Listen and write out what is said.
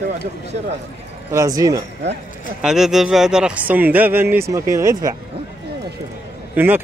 راه زينة. هذا دابا هذا راه خصو من دابا النيس ما كاين غير دفع. الماكلة.